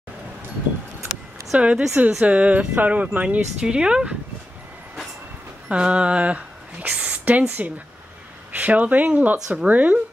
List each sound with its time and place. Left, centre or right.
1.6 s speech: centre
3.6 s speech: centre
5.7 s speech: right